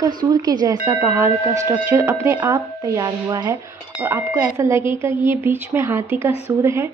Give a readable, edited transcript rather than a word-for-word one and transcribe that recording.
का सूर के जैसा पहाड़ का स्ट्रक्चर अपने आप तैयार हुआ है और आपको ऐसा लगेगा कि ये बीच में हाथी का सूर है।